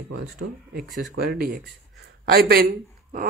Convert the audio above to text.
Equals to x square dx అయిపోయింది.